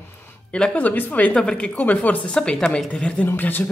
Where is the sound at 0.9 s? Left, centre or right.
Left.